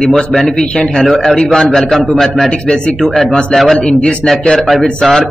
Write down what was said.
The most beneficent. Hello everyone, welcome to Mathematics Basic to Advanced Level. In this lecture I will solve